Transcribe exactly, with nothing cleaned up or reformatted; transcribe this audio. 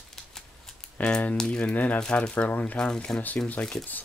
And even then, I've had it for a long time. It kinda seems like it's